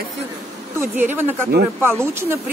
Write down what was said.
То дерево, на которое получено.